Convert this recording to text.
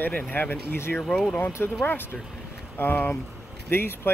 And have an easier road onto the roster. These players.